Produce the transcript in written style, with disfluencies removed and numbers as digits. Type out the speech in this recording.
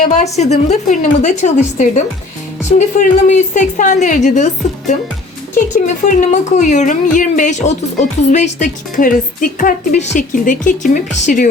Başladığımda fırınımı da çalıştırdım. Şimdi fırınımı 180 derecede ısıttım. Kekimi fırınıma koyuyorum. 25, 30, 35 dakika arası dikkatli bir şekilde kekimi pişiriyorum.